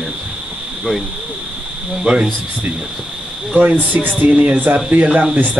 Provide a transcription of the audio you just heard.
Going 16 years. Going 16 years. I be a long distance.